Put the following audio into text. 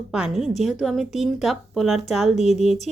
পানি। যেহেতু আমি 3 কাপ পোলার চাল দিয়ে দিয়েছি,